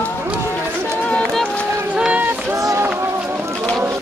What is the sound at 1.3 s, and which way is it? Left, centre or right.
Run, centre.